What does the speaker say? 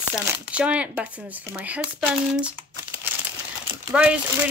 Some giant buttons for my husband. Rose really